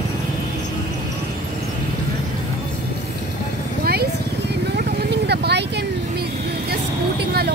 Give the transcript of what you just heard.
Why is he not owning the bike and just scooting along?